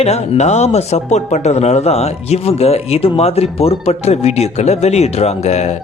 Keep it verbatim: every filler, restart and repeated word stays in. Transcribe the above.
ஏன்னா நாம சப்போர்ட் பண்றதுனால தான் இவங்க இது மாதிரி பொறுப்பற்ற வீடியோக்களை வெளியிடுறாங்க.